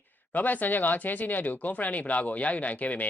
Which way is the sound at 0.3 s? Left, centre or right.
Left.